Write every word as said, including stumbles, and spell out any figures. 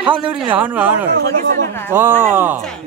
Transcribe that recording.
하늘이네, 하늘, 하늘. 와.